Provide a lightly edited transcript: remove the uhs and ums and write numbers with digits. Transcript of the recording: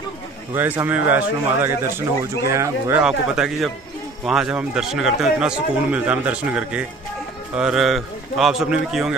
तो गाइस हमें वैष्णो माता के दर्शन हो चुके हैं। वो आपको पता है कि जब वहाँ जब हम दर्शन करते हैं इतना सुकून मिलता है ना दर्शन करके, और आप सबने भी किए होंगे।